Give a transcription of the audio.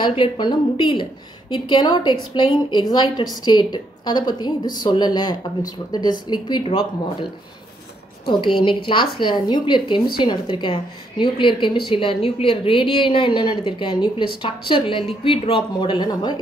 Calculate பண்ண முடியல. It cannot explain excited state. அதை பற்றியும் இது சொல்லலை அப்படின்னு சொல்கிறோம். That is liquid drop model. Okay, இன்றைக்கி கிளாஸில் நியூக்ளியர் கெமிஸ்ட்ரி நடத்திருக்கேன். நியூக்ளியர் கெமிஸ்ட்ரியில் நியூக்ளியர் ரேடியைனா என்ன நடத்திருக்கேன், நியூக்ளியர் ஸ்ட்ரக்சரில் லிக்விட் ட்ராப் மாடலை நம்ம.